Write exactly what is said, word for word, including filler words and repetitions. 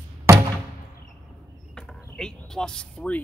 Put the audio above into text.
Eight plus three.